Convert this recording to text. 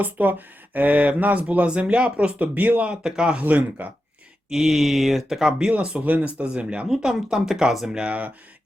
В нас була земля, просто біла така глинка. І така біла суглиниста земля. Ну, там така земля.